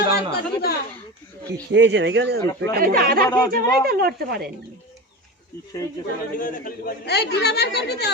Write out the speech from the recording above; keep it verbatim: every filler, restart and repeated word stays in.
কি খেয়েছে নাকি? পেটটা আধা খেয়েছে বলেই তো লড়তে পারেনি। এই ডিবা বার করবি তো।